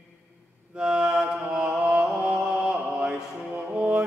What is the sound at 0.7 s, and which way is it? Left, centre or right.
Mantra, centre.